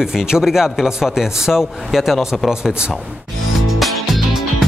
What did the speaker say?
20. Obrigado pela sua atenção e até a nossa próxima edição.